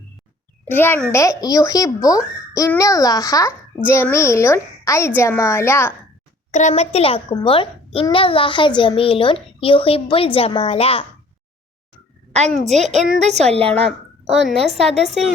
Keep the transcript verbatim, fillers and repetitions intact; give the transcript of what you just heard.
രണ്ട്, യുഹിബ്ബു ഇന്നല്ലാഹ ജമീലുൻ അൽ ജമാല. ക്രമത്തിലാക്കുമ്പോൾ ഇന്നല്ലാഹ ജമീലുൻ യുഹിബ്ബുൽ ജമാല. അഞ്ച്, എന്ത് ചൊല്ലണം? ഒന്ന്, സദസ്സിൽ.